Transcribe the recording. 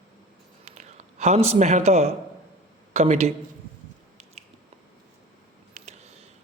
Hans Mehta committee.